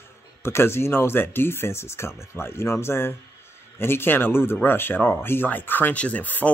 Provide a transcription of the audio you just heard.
Because he knows that defense is coming. Like, you know what I'm saying? And he can't elude the rush at all. He, like, crunches and